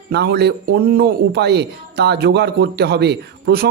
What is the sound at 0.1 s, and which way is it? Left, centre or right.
Speech, right.